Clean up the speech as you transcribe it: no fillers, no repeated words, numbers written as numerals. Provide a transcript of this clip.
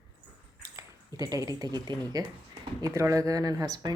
ಇದು ಡೈರಿ ತೆಗಿತೀನಿ ಈಗ. ಇದ್ರೊಳಗೆ ನನ್ನ ಹಸ್ಬೆಂಡ್.